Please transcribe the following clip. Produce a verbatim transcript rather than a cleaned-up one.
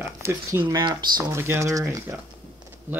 Got fifteen maps all together. You got